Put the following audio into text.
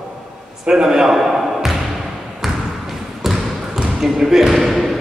Sprälla med jag. Inte ben.